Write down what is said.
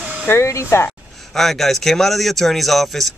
Pretty fast. Alright guys, came out of the attorney's office.